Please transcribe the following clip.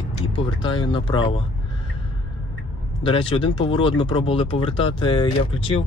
І повертаю направо. До речі, один поворот ми пробували повертати, я включив.